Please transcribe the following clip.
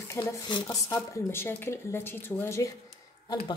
الكلف من أصعب المشاكل التي تواجه البشرة.